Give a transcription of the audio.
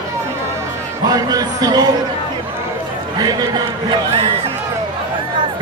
5 minutes to go. In the grand final.